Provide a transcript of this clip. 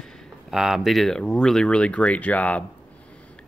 They did a really, really great job.